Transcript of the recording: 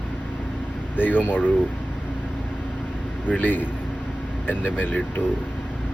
ദൈവമൊരു വിളി എന്റെ മേലിട്ടു.